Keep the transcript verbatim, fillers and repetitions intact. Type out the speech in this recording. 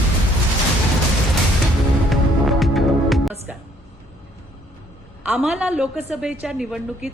नमस्कार. आम्हाला लोकसभेच्या निवडणुकीत.